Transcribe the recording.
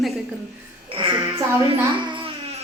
नाही काय करून असं चावेल ना.